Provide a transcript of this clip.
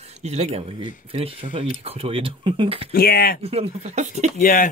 You leg now, you finish chocolate and you can cut all your tongue. Yeah. On the plastic. Yeah.